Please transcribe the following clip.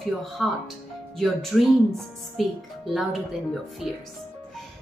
Your heart, your dreams speak louder than your fears.